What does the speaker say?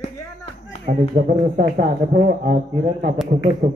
आणि जबरदस्त असा अनुभव किरण मामा खूपच.